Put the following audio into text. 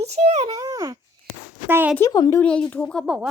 เชื่อนะ แต่ที่ผมดูใน YouTube เขาบอกว่า